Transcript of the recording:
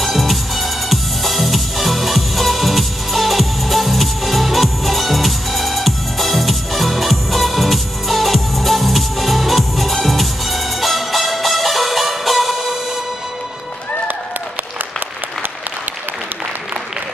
(no speech)